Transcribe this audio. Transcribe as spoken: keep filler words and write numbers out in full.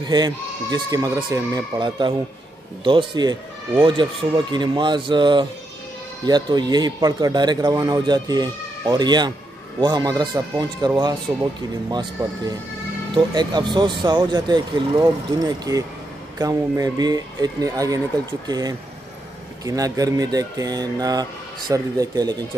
है जिसके मदरसे में पढ़ाता हूँ, दोस्त ये वो जब सुबह की नमाज़ या तो यही पढ़कर डायरेक्ट रवाना हो जाती है और या वह मदरसा पहुँच कर वह सुबह की नमाज़ पढ़ते हैं। तो एक अफसोस सा हो जाता है कि लोग दुनिया के कामों में भी इतने आगे निकल चुके हैं कि ना गर्मी देखते हैं ना सर्दी देखते हैं, लेकिन।